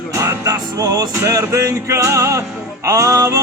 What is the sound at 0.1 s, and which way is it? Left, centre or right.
Music, right.